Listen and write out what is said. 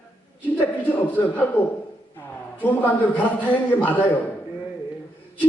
진짜 빚은 없어요. 팔고 좋은 반지로 갈아타는 게 맞아요. 예.